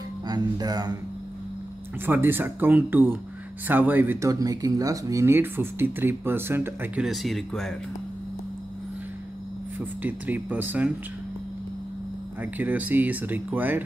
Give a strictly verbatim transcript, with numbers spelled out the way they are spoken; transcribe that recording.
And um, for this account to survive without making loss, we need fifty-three percent accuracy required. fifty-three percent accuracy is required.